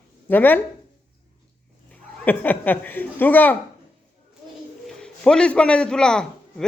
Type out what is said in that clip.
जमेल? तू का पोलीस बनायचं तुला?